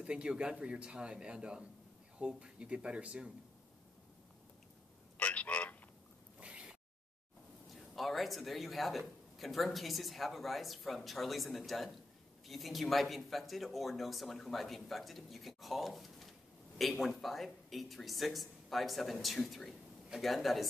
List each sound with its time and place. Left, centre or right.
0.0 s a man's voice: centre
5.1 s telephone: left
6.4 s a sound: centre
7.7 s speech: centre